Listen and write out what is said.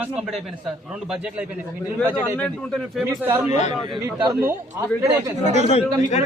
Complete అయిపోయింది sir. రెండు బడ్జెట్లు అయిపోయినాయి, ఒక ఇంటర్మ్ బడ్జెట్ అయిపోయింది. మీ టర్మ్ అయిపోయింది సార్. ఇంకా మీకు.